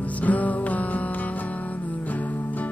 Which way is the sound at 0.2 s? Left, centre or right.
Left.